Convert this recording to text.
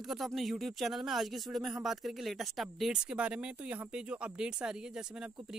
करता हूँ अपने यूट्यूब चैनल में। आज की इस वीडियो में हम बात करेंगे लेटेस्ट अपडेट्स के बारे में। तो यहाँ पे जो अपडेट्स आ रही है, जैसे मैंने आपको।